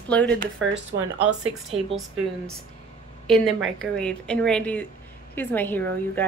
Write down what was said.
Exploded the first one, all 6 tablespoons in the microwave. And Randy, he's my hero, you guys.